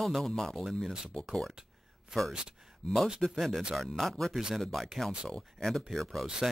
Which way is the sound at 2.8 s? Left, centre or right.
Left.